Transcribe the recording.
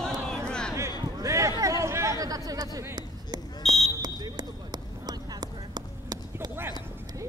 That's it, that's it. Come on, Casper.